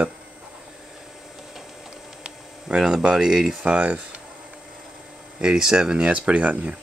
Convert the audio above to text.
Right on the body, 85, 87. Yeah, it's pretty hot in here.